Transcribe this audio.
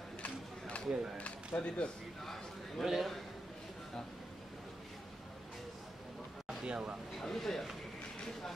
Iya, iya. Tadi itu. Boleh. हाँ। दिया हुआ।